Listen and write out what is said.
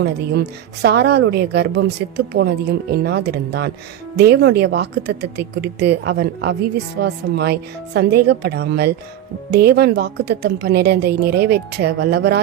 போனதையும் சாராளுடைய கர்ப்பம் செத்து போனதையும் எண்ணாதிருந்தான். தேவனுடைய வாக்குத்தத்தத்தை குறித்து அவன் அவிவிசுவாசமாய் சந்தேகப்படாமல் தேவன் வாக்குத்தத்தம் பண்ணினதை நிறைவேற்ற வல்லவராய்.